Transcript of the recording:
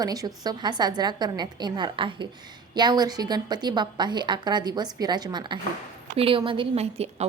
गणेशोत्सव हा साजरा करण्यात येणार आहे. यावर्षी गणपती बाप्पा हे 11 दिवस विराजमान आहेत. व्हिडिओमधील माहिती.